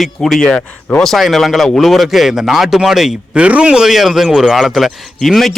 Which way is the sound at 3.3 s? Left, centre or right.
Right.